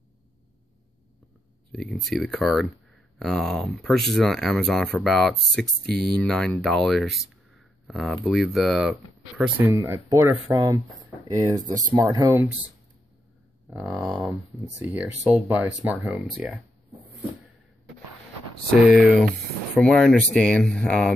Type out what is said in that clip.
So you can see the card. Purchased it on Amazon for about $69. I believe the person I bought it from is the Smarthomes. Let's see here. Sold by Smart Homes, yeah. So, from what I understand,